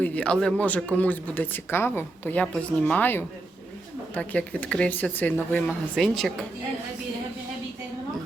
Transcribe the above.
Але може, комусь буде цікаво, то я познімаю, так як відкрився цей новий магазинчик.